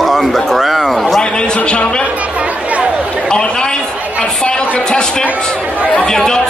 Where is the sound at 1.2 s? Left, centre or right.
Left.